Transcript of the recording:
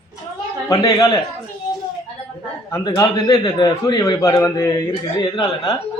பண்டைய கால அந்த காலத்துலேருந்தே இந்த சூரிய வழிபாடு வந்து இருக்குது. எதனாலன்னா,